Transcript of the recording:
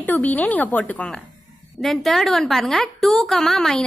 To பினே நீங்கள் போட்டுக்கோங்க. Then third one பாருங்க, 2,